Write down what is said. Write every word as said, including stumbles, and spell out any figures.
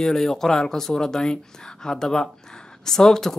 Yeelayo qoraalka suuraddani. Haddaba sababta.